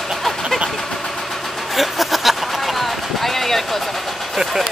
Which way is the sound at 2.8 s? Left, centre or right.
Centre.